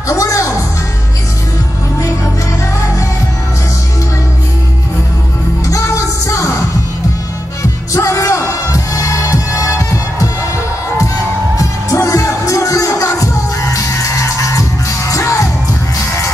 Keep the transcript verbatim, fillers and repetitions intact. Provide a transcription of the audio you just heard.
And what else? It's true, we make a better day, just you and me. Now it's time. Turn it up. Turn it up. Turn it up. Hey.